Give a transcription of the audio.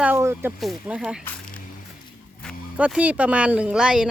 เราจะปลูกนะคะ ก็ที่ประมาณ1 ไร่